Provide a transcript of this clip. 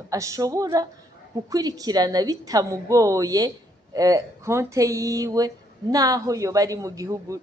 Ashobora gukurikirana bitamugoye konte yiwe naho yoba ari mu gihugu.